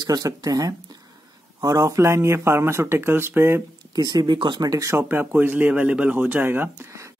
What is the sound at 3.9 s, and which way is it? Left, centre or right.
Speech, right.